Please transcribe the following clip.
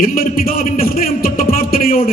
എന്നൊരു പിതാവിന്റെ ഹൃദയം തൊട്ട പ്രാർത്ഥനയോടെ.